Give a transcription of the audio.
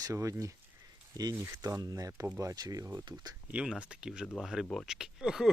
Сьогодні і ніхто не побачив його тут. І в нас такі вже два грибочки.